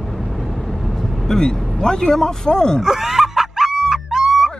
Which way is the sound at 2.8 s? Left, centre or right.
Centre.